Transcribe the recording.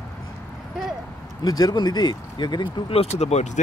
నువ్వు జరుగు Nidhi, you're getting too close to the birds.